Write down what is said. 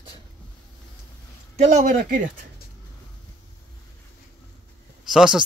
تِلا ؤرٕک کٔرِتھ۔ ساسَس۔